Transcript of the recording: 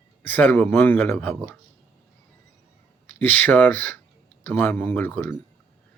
সর্বমঙ্গল ভব। ঈশ্বর তোমার মঙ্গল করুন।